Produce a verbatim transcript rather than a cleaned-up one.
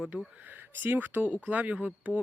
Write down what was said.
Всім, хто уклав його по.